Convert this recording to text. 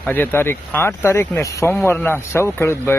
આજે તારીખ 8 તારીખને સોમવારના સૌ ખેડૂત ભાઈઓ.